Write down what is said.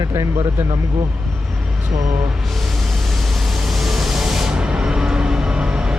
Train ಬರುತ್ತೆ ನಮಗೂ. So.